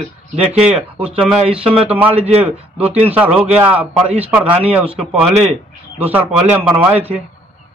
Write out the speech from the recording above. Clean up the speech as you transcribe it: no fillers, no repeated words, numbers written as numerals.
देखे उस समय, इस समय तो मान लीजिए 2-3 साल हो गया, पर इस प्रधानी है उसके पहले 2 साल पहले हम बनवाए थे।